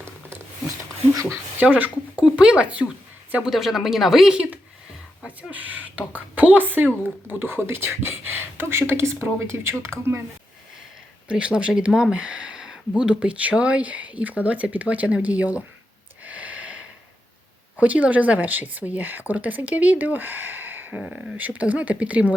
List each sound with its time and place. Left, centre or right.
1.5 s speech: right
3.4 s speech: centre
5.4 s speech: right
11.3 s speech: centre
12.1 s a sound: centre
13.0 s speech: centre
16.2 s a sound: right
17.7 s speech: right